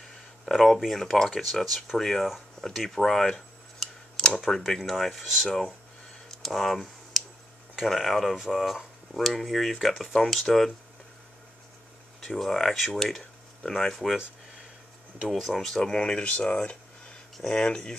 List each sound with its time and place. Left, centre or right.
0.5 s speech: centre
6.3 s computer keyboard: centre
7.7 s speech: centre
12.2 s speech: centre
13.9 s speech: centre
15.2 s speech: centre; by 16.7 s left
17.4 s speech: centre